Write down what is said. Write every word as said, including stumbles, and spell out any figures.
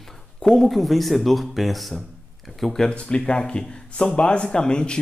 Como que um vencedor pensa? É o que eu quero te explicar aqui. São basicamente